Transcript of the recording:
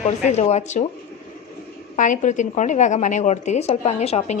ಕೊಡಿಸಿದ್ರು watch. Panipuri ತಿನ್ಕೊಂಡು ಇವಾಗ ಮನೆಗೆ ಹೊರಡ್ತೀವಿ. ಸ್ವಲ್ಪ ಹಂಗೆ ಶಾಪಿಂಗ್.